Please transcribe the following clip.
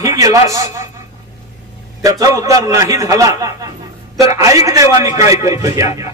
गेलास, त्याचा उद्धार नाही झाला तर ऐक देवा मी काय करतो या.